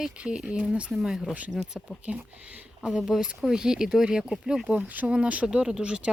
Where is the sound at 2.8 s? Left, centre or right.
Centre.